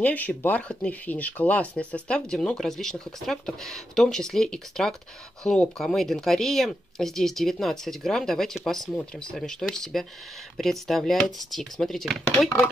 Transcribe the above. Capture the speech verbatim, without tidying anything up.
Бархатный финиш. Классный состав, где много различных экстрактов, в том числе экстракт хлопка. Made in Korea. Здесь девятнадцать грамм. Давайте посмотрим с вами, что из себя представляет стик. Смотрите. Ой, ой.